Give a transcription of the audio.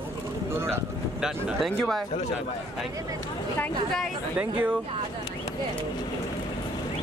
दोनों डालो। Done. Thank you, bye. Thank you. Thank you guys. Thank you.